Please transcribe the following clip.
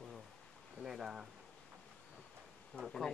Cái này là cái này.